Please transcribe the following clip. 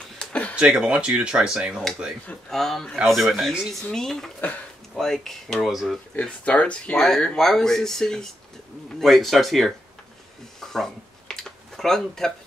Jacob, I want you to try saying the whole thing. I'll do it next. Excuse me? Like... Where was it? It starts here. Why was the city... Wait, it starts here. Krung. Krung Thep.